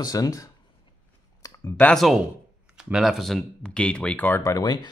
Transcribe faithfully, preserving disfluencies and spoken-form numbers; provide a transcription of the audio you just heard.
Maleficent. Basil. Maleficent gateway card, by the way.